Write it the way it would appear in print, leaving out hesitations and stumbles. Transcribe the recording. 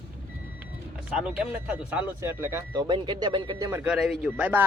ચાલુ કેમ નથી થતું? ચાલુ છે એટલે કા તો બંધ કરી દે, બંધ કરી દે, મારે ઘર આવી ગયું. Bye bye.